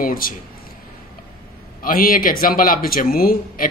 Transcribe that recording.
Mode છે. અહીં એક એક્ઝામ્પલ આપ્યું છે, મૂવ.